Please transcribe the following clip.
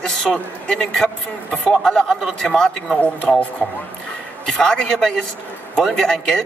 Ist so in den Köpfen, bevor alle anderen Thematiken noch oben drauf kommen. Die Frage hierbei ist, wollen wir ein Geld